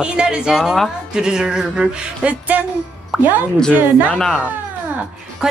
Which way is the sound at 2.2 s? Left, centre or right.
Right.